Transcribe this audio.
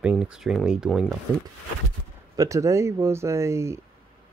Been extremely doing nothing. But today was a